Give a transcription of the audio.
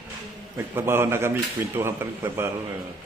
Nagtrabaho na kami, kwentuhan pa rin trabaho.